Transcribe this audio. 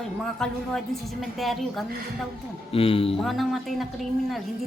Mga kaluluwa din sa sementeryo, ganun din daw doon. Mga namatay na kriminal, hindi.